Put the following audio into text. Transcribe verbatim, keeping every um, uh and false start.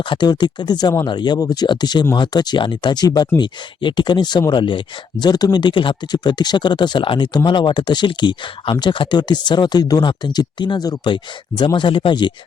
खात्यावरती कधी जमा होणार याबाबतची अतिशय महत्त्वाची आणि ताजी बातमी या ठिकाणी समोर आली आहे. जर तुम्ही देखील हप्त्याची प्रतीक्षा करत असाल आणि तुम्हाला वाटत असेल की आमच्या खात्यावरती सर्वाधिक दोन हप्त्यांचे तीन हजार रुपये जमा झाले पाहिजे.